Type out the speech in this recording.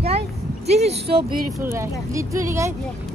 Guys, this is so beautiful, guys. Literally, guys.